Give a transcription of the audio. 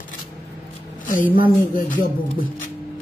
Ẹ i ma miẹn ghẹ gie ọbo gbe.